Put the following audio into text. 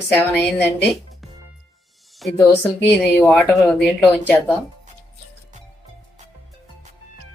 7 అయిందండి. ఈ దోశలకి ఇది వాటర్ దీంట్లో ఉంచేద్దాం.